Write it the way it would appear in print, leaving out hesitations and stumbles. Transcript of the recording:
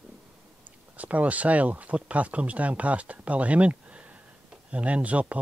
That's Ballasail. Footpath comes down past Ballahemin and ends up